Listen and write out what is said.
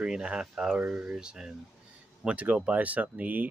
3.5 hours and went to go buy something to eat.